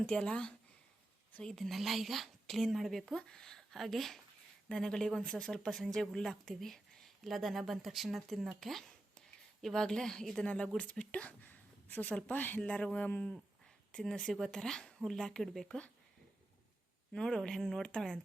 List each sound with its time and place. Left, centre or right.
0.0 s speech: centre
1.5 s speech: centre
10.4 s speech: left
13.9 s speech: centre
17.1 s speech: centre
17.8 s speech: centre